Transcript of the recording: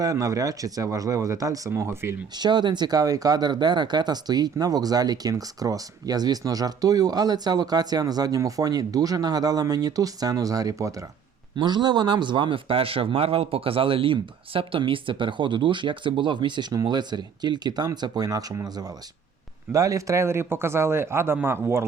Навряд чи це важлива деталь самого фільму. Ще один цікавий кадр, де ракета стоїть на вокзалі Кінгс Крос. Я, звісно, жартую, але ця локація на задньому фоні дуже нагадала мені ту сцену з Гаррі Поттера. Можливо, нам з вами вперше в Марвел показали лімб, себто місце переходу душ, як це було в Місячному лицарі, тільки там це по-інакшому називалось. Далі в трейлері показали Адама.